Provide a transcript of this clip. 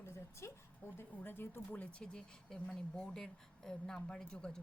যাচ্ছি। ওরা যেহেতু বলেছে যে মানে বোর্ডের নাম্বারে যোগাযোগ।